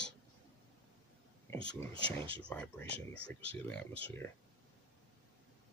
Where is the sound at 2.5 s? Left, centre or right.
Centre.